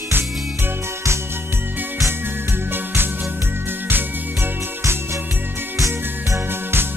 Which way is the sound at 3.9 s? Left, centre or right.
Right.